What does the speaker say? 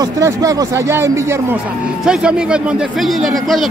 Los tres juegos allá en Villahermosa. Soy su amigo Edmond de Sella y le recuerdo.